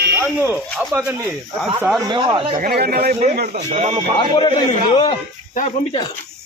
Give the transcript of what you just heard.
ఆపాకండి. Sir, మేము జగన్ గారిని ఎలా ఇబ్బంది పెడతాం సార్? కార్పొరేటర్ వీళ్ళు. సార్, పంపించారు.